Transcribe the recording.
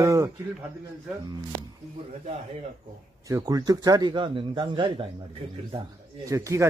길을 받으면서 공부를 하자 해갖고. 저 굴뚝 자리가 명당 자리다 이 말이에요. 명당. 예, 저 기가.